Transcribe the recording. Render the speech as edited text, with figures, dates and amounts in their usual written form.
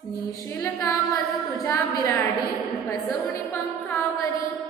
नेशील का मज तुझ्या बिराडी बसवुनी पंखावरी.